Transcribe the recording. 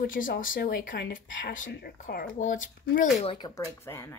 Which is also a kind of passenger car. Well, it's really like a brake van.